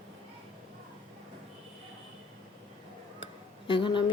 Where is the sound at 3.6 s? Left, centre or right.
Left.